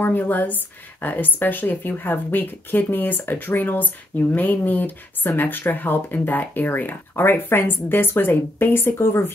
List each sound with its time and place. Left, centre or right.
0.0 s speech: left